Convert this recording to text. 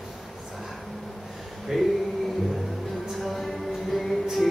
พยายามทำให้